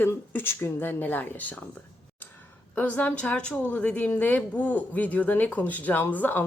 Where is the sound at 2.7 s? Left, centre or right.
Left.